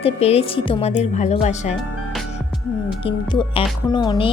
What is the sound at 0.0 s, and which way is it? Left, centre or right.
A woman's voice, centre.